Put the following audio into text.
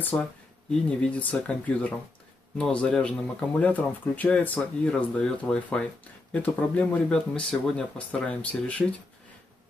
И не видится компьютером. Но заряженным аккумулятором включается и раздает Wi-Fi. Эту проблему, ребят, мы сегодня постараемся решить.